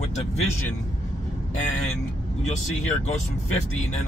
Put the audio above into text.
With the vision, and you'll see here it goes from 50 and then